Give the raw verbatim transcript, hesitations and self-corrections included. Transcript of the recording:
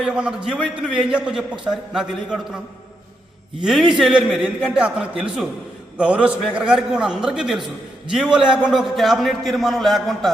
ఇవ్వమన్నారు. GO ఇస్తే నువ్వు ఏం చేస్తావు చెప్పు ఒకసారి, నాకు తెలియక అడుగుతున్నాను. ఏమీ చేయలేరు మీరు. ఎందుకంటే అతనికి తెలుసు, గౌరవ స్పీకర్ గారికి కూడా అందరికీ తెలుసు, జీవో లేకుండా ఒక క్యాబినెట్ తీర్మానం లేకుండా.